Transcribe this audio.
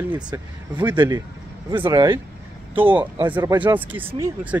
Больницы выдали в Израиль, то азербайджанские СМИ, ну, кстати,